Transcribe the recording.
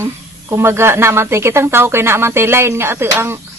Kumbaga namatay kitang tao kay namatay line nga ato ang.